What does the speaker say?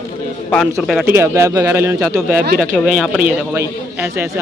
500 रुपये का, ठीक है। वेब वगैरह लेना चाहते हो, वेब भी रखे हुए हैं यहाँ पर। ये देखो भाई ऐसे ऐसे।